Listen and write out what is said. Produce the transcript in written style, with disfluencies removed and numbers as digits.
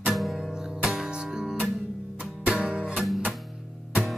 Ask of you.